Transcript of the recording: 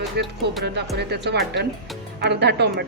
त्यात खोबरं दाखवलं त्याचं वाटण, अर्धा टोमॅटो.